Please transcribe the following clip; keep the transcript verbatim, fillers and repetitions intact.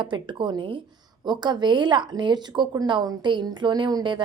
పెట్టుకొని ఒకవేళ నేర్చుకోకుండా ఉంటే ఇంట్లోనే ఉండేదాన్ని.